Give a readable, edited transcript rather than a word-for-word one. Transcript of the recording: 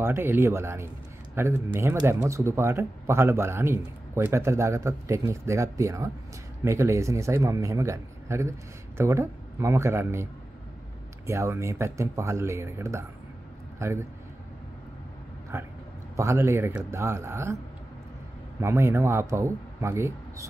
පාට එළිය බලාන ඉන්නේ. හරිද? මෙහෙම දැම්මොත් සුදු පාට පහළ බලාන ඉන්නේ. කොයි පැත්තට දාගත්තත් ටෙක්නික්ස් දෙකක් තියෙනවා. මේක ලේසි නිසායි මම මෙහෙම ගන්නෙ. හරිද? එතකොට මම කරන්නේ එයාව මේ පැත්තෙන් පහළ ලේයර් එකට දානවා. හරිද? හරි. පහළ ලේයර් එකට දාලා මම එනවා ආපහු මගේ.